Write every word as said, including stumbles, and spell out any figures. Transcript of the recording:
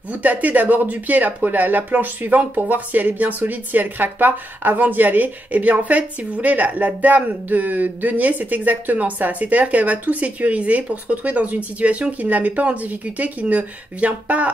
Vous tâtez d'abord du pied la, la, la planche suivante pour voir si elle est bien solide, si elle craque pas, avant d'y aller. Et bien en fait, si vous voulez, la, la dame de denier, c'est exactement ça. C'est-à-dire qu'elle va tout sécuriser pour se retrouver dans une situation qui ne la met pas en difficulté, qui ne vient pas